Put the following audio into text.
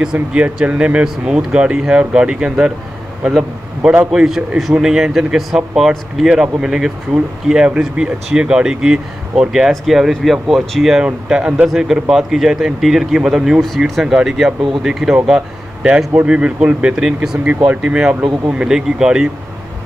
किस्म की है, चलने में स्मूथ गाड़ी है और गाड़ी के अंदर मतलब बड़ा कोई इशू नहीं है। इंजन के सब पार्ट्स क्लियर आपको मिलेंगे। फ्यूल की एवरेज भी अच्छी है गाड़ी की और गैस की एवरेज भी आपको अच्छी है। और अंदर से अगर बात की जाए तो इंटीरियर की मतलब न्यू सीट्स हैं गाड़ी की, आप लोगों को देख ही रहा होगा। डैशबोर्ड भी बिल्कुल बेहतरीन किस्म की क्वालिटी में आप लोगों को मिलेगी गाड़ी।